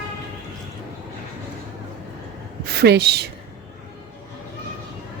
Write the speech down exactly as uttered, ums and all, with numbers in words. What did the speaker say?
Fresh.